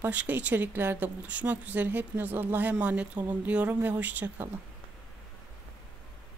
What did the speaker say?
Başka içeriklerde buluşmak üzere. Hepiniz Allah'a emanet olun diyorum ve hoşça kalın.